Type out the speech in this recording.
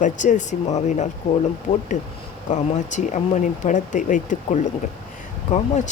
பச்சரிசி மாவினால் கோலம் போட்டு காமாட்சி அம்மனின் படத்தை வைத்துக் கொள்ளுங்கள். காமாட்சி.